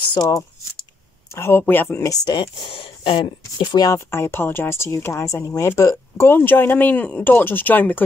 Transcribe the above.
So I hope we haven't missed it. If we have, I apologise to you guys anyway. But go and join. I mean, don't just join because